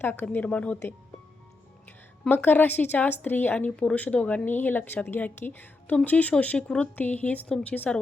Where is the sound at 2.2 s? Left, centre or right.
Left.